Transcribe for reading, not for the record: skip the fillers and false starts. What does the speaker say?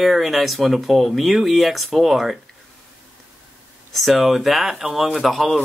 Very nice one to pull. Mew EX Full Art. So that, along with the Holo